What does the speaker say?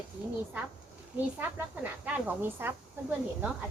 ฐีมีทรัพย์ มีทรัพย์ลักษณะก้านของมีทรัพย์เพื่อนๆเห็นเนาะ